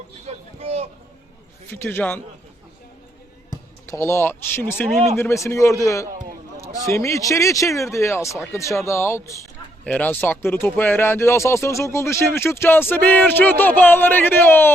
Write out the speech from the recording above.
Fikircan. Tala şimdi Semih'in bindirmesini gördü. Semih içeriye çevirdi. Az farklı dışarıda out. Eren sakladı topu. Eren ceza sahasına sokuldu. Şimdi şut şansı. Bir şut, top ağlara gidiyor.